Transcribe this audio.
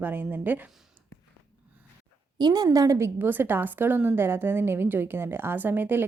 പറയുന്നുണ്ട്. ഇന്നെന്താണ് big boss ടാസ്കുകളൊന്നും തരാത്തതെന്ന് Nevin ചോദിക്കുന്നുണ്ട്. ആ സമയത്ത്.